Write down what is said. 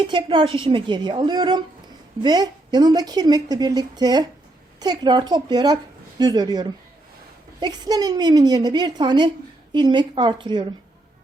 Tekrar şişimi geriye alıyorum ve yanındaki ilmekle birlikte tekrar toplayarak düz örüyorum. Eksilen ilmeğimin yerine bir tane ilmek artırıyorum.